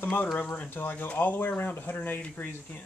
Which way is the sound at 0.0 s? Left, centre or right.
Left.